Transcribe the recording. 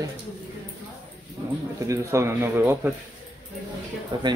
Ну, это, безусловно, новый опыт. По крайней